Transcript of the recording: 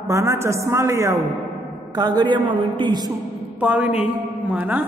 બાના ચશ્મા લઈ આવો. કાગળિયામાં વીંટી છુપાવીને માના.